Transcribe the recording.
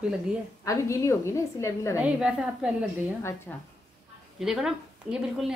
लगी है। अभी गीली होगी ना, इसीलिए अभी लगाई। नहीं, वैसे हाथ पहले लग गई है। अच्छा, ये देखो ना, ये बिल्कुल नहीं।